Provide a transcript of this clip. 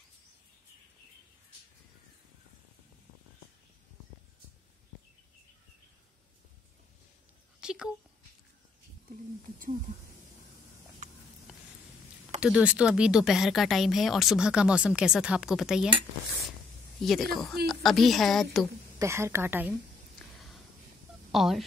चीकू। तो दोस्तों अभी दोपहर का टाइम है और सुबह का मौसम कैसा था आपको पता ही है। ये देखो अभी है दोपहर का टाइम और।